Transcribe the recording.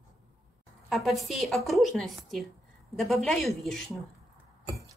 А по всей окружности добавляю вишню.